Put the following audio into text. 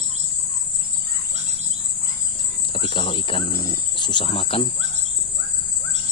Tapi kalau ikan susah makan,